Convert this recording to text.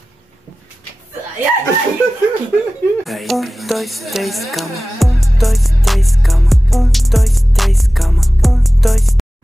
Um, dois, três, calma. Um, dois, três, calma. Um, dois, três, calma. Um, dois.